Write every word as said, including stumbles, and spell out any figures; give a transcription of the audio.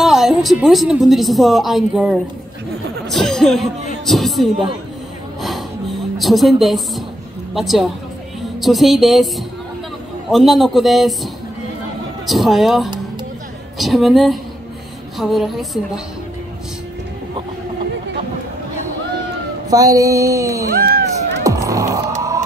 혹시 모르시는 분들이 있어서 I'm girl. 좋습니다. 女性です. 맞죠? 女性です. 女の子です. 좋아요. 그러면은 가보도록 하겠습니다. 파이팅!